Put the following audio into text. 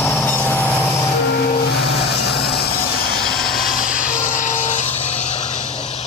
(no speech)